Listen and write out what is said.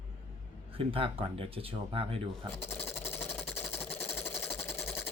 ขึ้นภาพก่อนเดี๋ยวจะโชว์ภาพให้ดูครับ